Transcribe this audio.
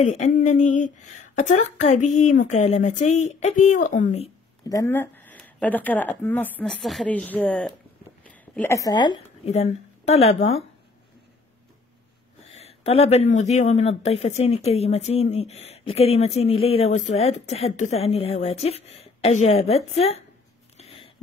لأنني أتلقى به مكالمتي أبي وأمي. إذن بعد قراءة النص نستخرج الأفعال. إذن طلب المذيع من الضيفتين الكريمتين ليلى وسعاد التحدث عن الهواتف. أجابت.